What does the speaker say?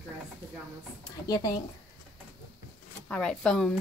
Dress pajamas. You think? All right, phone.